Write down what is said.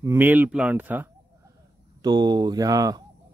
Male plant था, तो यहाँ।